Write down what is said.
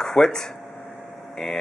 Quit.